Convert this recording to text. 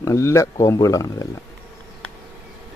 നല്ല കോമ്പുകളാണ് ഇതെല്ലാം.